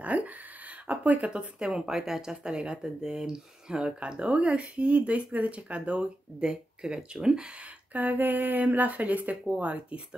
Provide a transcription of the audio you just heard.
Apoi, că tot suntem în partea aceasta legată de cadouri, ar fi 12 cadouri de Crăciun, care la fel este cu o artistă.